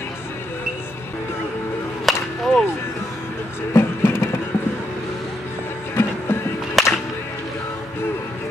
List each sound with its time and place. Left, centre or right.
2.0 s whip: centre
3.7 s music: left
5.9 s music: left
6.8 s music: centre